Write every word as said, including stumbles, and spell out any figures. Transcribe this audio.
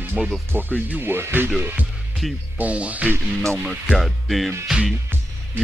Motherfucker, you a hater. Keep on hating on the goddamn G.